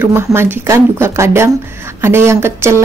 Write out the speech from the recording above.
Rumah majikan juga kadang ada yang kecil.